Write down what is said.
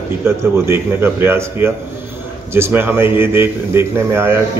हकीकत है वो देखने का प्रयास किया, जिसमें हमें ये देखने में आया कि।